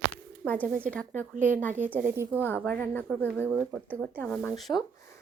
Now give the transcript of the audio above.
মাঝে মাঝে ঢাকনা খুলে নাড়িয়ে চাড়িয়ে দিব, আবার রান্না করবো। এভাবে করতে করতে আমার মাংস।